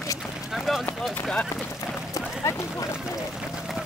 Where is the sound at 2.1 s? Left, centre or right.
Left.